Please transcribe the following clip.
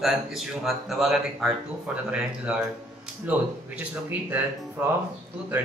Is yung tawagan natin R2 for the triangular load, which is located from 2/3.